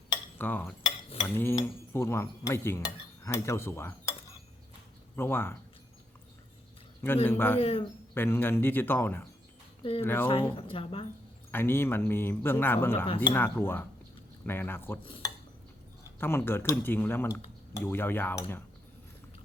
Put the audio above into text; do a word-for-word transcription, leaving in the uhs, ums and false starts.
ก็วันนี้พูดว่าไม่จริงให้เจ้าสัว เพราะว่าเงินหนึ่งบาทเป็นเงินดิจิตอลเนี่ย ไม่ได้มา แล้ว ใช้กับชาวบ้าน อันนี้มันมีเบื้องหน้าเบื้องหลังที่น่ากลัวในอนาคต ถ้ามันเกิดขึ้นจริงแล้วมันอยู่ยาวๆเนี่ย